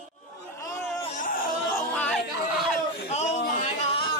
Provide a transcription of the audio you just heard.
Oh my god! Oh my god!